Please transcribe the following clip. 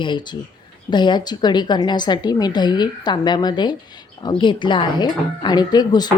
घ्यायची. दह्याची कढी करण्यासाठी मी दही तांब्यामध्ये घेतलं आहे आणि ते घुसळून.